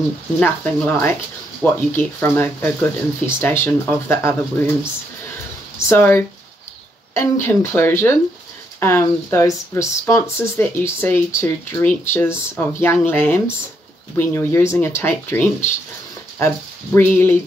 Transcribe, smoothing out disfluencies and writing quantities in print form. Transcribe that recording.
Nothing like what you get from a good infestation of the other worms. So in conclusion, those responses that you see to drenches of young lambs when you're using a tape drench are really